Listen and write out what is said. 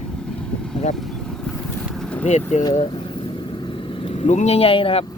นะครับ ประเภทเจอ หลุมใหญ่ๆนะครับ